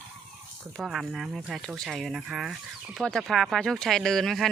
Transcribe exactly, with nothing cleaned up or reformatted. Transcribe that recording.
คุณพ่ออาบน้ำให้พลายโชคชัยอยู่นะคะ คุณพ่อจะพาพลายโชคชัยเดินไหมคะ